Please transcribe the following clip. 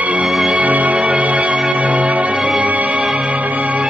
(no speech)